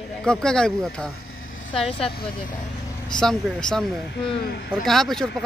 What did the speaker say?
कब का गायब हुआ था? 7:30 बजे का। शाम में। और कहाँ पे चोर पकड़ा?